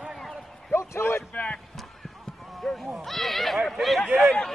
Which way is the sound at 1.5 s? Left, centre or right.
Centre.